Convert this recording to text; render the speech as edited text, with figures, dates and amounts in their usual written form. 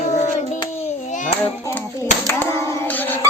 Happy.